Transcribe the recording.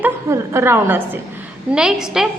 Round असेल. Next आहे.